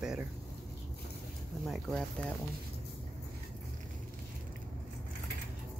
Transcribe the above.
Better. I might grab that one.